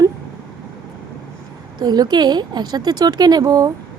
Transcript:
তো এগুলোকে একসাথে চটকে নেব।